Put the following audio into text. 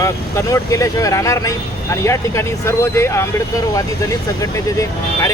Convert केल्याशिवाय राहणार नाही. आणि या ठिकाणी सर्व जे आंबेडकरवादी दलित संघटनेचे जे कार्य.